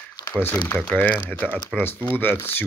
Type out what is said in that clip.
Фасоль такая, это от простуды, от всего.